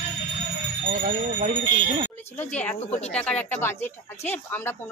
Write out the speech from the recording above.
বলেছিল যে এত কোটি টাকার একটা বাজেট আছে, আমরা।